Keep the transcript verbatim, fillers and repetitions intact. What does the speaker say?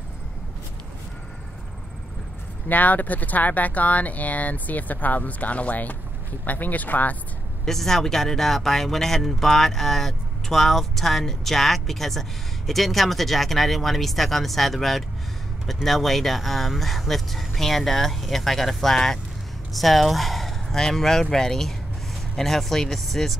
Now to put the tire back on and see if the problem's gone away. Keep my fingers crossed. This is how we got it up. I went ahead and bought a twelve ton jack because it didn't come with a jack and I didn't want to be stuck on the side of the road with no way to um, lift Panda if I got a flat. So I am road ready, and hopefully this is